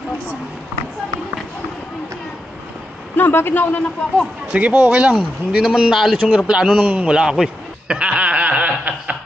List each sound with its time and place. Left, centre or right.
3.2 s a man's voice: left
4.5 s a man's voice: centre
5.5 s speech: centre
6.8 s a sound: centre